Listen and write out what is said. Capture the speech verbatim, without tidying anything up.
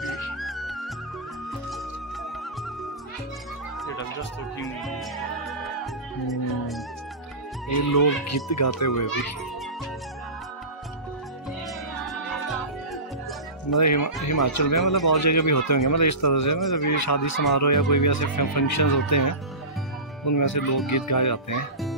ये लोग गीत गाते हुए भी, मतलब हिमाचल में मतलब और जगह भी होते होंगे, मतलब इस तरह से ना जब ये शादी समारोह या कोई भी ऐसे फंक्शंस होते हैं उनमें से लोक गीत गाए जाते हैं।